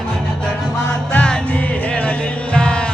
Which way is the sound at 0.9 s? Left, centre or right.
Left.